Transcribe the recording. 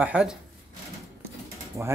واحد.